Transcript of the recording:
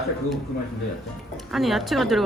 그거 그 맛인데 야채. 안에 야채가 들어가.